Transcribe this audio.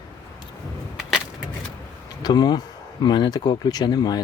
Тому в мене такого ключа немає.